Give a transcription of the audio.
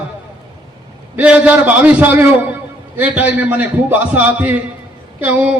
2022 આવ્યો, એ ટાઈમે મને ખૂબ આશા હતી કે હું.